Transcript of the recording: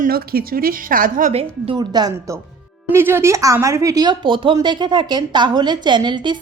খিচুড়ির স্বাদ হবে দুর্দান্ত। আপনি যদি আমার ভিডিও প্রথম দেখে থাকেন তাহলে চ্যানেলটি